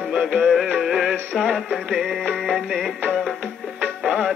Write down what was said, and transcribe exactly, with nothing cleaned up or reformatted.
मगर साथ देने का।